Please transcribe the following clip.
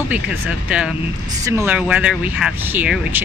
Because of the similar weather we have here, which